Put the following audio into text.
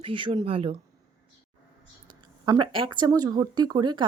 ভীষণ ভালো। আমরা এক চামচ ভর্তি করে।